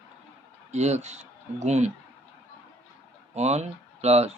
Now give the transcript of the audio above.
X গুণ one plus.